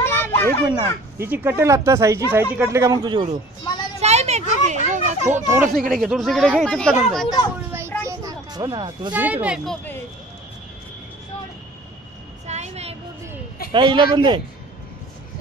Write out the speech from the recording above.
एक मिनिट ना, हिची कटेल आत्ता साईची. साईची कटली का मग तुझी उडू. थोडस इकडे घे, थोडस इकडे घे, इथंच कटून जाईल. हो ना, तुला दे तुला. काय हिला पण दे.